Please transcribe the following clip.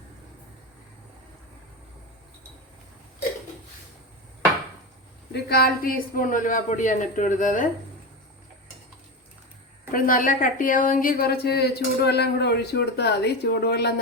ഒരു 1/4 ടീസ്പൂൺ ഉലുവാപ്പൊടിയാണ് ഇട്ട് കൊടുത്തത്. അപ്പോൾ നല്ല കട്ടിയാവുമെങ്കിൽ കുറച്ച് ചൂടുവെള്ളം കൂടെ ഒഴിച്ചു കൊടുത്താൽ മതി. ചൂടുവെള്ളം.